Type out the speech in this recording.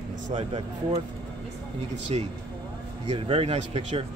Slide back and forth, and you can see, you get a very nice picture.